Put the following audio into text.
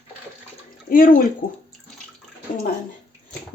І рульку у мене.